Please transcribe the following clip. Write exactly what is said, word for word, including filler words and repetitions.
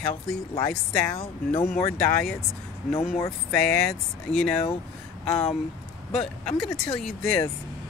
Healthy lifestyle, no more diets, no more fads, you know. Um, but I'm gonna tell you this.